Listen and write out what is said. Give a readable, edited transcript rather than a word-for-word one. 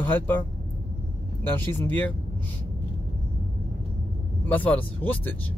Haltbar. Dann schießen wir. Was war das? Hrustic.